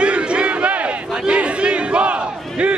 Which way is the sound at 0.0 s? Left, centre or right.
Right.